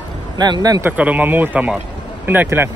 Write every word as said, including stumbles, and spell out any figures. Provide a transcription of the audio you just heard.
Nem, nem takarom a múltamat. Mindenkinek.